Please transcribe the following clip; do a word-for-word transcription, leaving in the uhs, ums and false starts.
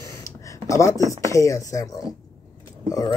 About this Chaos Emerald. Alright.